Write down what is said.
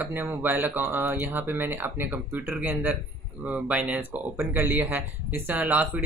अपने mobile account, यहाँ पे मैंने अपने कंप्यूटर के अंदर बाइनेंस को ओपन कर लिया है। जिस तरह लास्ट वीडियो।